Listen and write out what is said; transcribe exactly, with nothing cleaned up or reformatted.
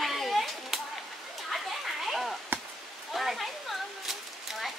Ờ.